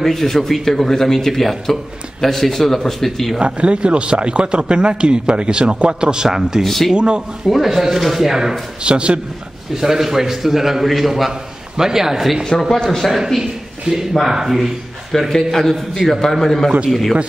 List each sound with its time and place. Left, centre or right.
0.0 s a man's voice: centre
3.3 s a man's voice: right
6.6 s a man's voice: centre
7.0 s a man's voice: right
7.4 s a man's voice: centre
8.8 s a man's voice: right
9.8 s a man's voice: centre
12.6 s a man's voice: centre
13.4 s a man's voice: right
15.1 s a man's voice: centre